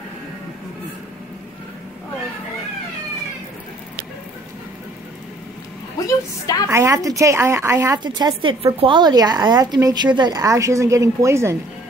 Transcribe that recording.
Will you stop? I have to test it for quality. I have to make sure that Ash isn't getting poisoned.